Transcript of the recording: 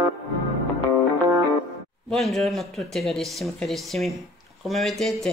Buongiorno a tutti carissimi e carissimi. Come vedete